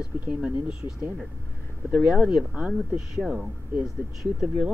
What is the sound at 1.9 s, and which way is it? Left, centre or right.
Speech, centre.